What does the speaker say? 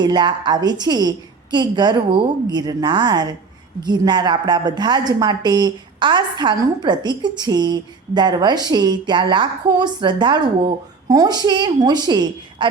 આવે છે કે ગરવો ગિરનાર. ગિરનાર આપણા બધા જ માટે આસ્થાનું પ્રતીક છે. દર વર્ષે ત્યાં લાખો શ્રદ્ધાળુઓ હોંશે હોંશે.